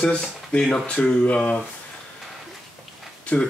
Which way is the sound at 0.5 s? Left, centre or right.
Centre.